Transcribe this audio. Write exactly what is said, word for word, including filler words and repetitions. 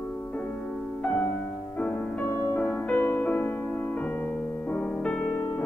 (no speech)